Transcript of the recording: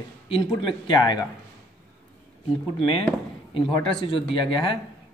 Input में क्या आएगा, इनपुट में इन्वर्टर से जो दिया गया है।